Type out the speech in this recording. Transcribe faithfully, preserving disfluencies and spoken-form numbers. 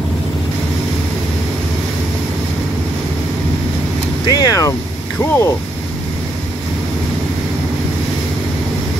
Damn, cool.